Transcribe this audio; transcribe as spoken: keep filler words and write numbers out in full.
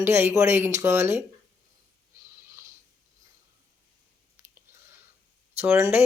అవి కూడా వేగించుకోవాలి. చూడండి.